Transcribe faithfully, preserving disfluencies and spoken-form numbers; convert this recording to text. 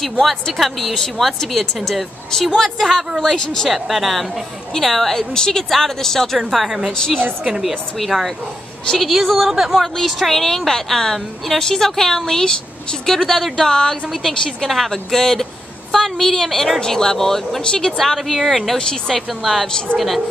She wants to come to you. She wants to be attentive. She wants to have a relationship. But, um, you know, when she gets out of the shelter environment, she's just gonna be a sweetheart. She could use a little bit more leash training, but, um, you know, she's okay on leash. She's good with other dogs, and we think she's gonna have a good, fun, medium energy level. When she gets out of here and knows she's safe and loved, she's gonna